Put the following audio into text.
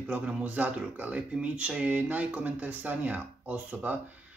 Programu Zadruga. Lepi Mića je najkomentarisanija osoba.